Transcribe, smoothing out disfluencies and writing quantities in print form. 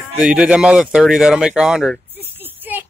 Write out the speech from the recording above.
You did them other 30, that'll make 100. 66.